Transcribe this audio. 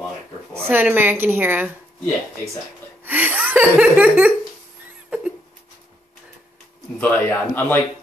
Moniker for it. So an American hero. Yeah, exactly. But yeah, I'm like